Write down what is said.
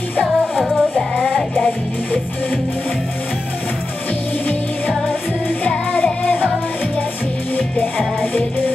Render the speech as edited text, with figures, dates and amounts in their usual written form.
人ばかりです。君の疲れを癒してあげる。